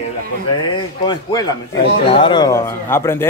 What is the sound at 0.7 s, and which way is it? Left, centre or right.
A man's voice, centre.